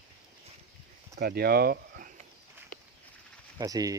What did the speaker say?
ก็เดี๋ยว ก็สิ